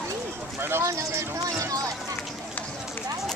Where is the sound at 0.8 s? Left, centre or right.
Right.